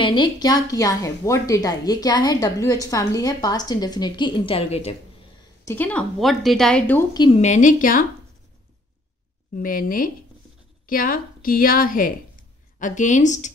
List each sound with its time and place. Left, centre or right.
0.0 s a woman's voice: centre
5.7 s a woman's voice: centre
7.2 s a woman's voice: left
9.6 s a woman's voice: left